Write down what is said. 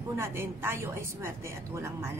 Po natin, tayo ay swerte at walang malas.